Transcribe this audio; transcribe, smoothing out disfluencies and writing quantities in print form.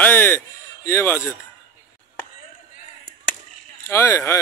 हाय ये वाजिद, हाय हाय।